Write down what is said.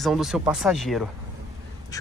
Do seu passageiro. Deixa